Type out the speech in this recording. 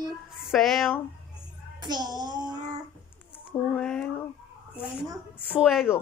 Feo. Feo. Fuego. Bueno. Fuego.